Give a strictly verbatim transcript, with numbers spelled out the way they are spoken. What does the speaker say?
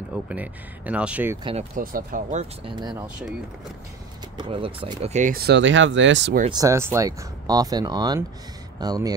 Open it, and I'll show you kind of close up how it works, and then I'll show you what it looks like. Okay, so they have this where it says like off and on. Uh, let me